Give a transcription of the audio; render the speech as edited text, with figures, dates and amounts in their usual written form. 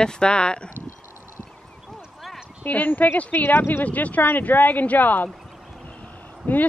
Missed that. What was that? He didn't pick his feet up. He was just trying to drag and jog. You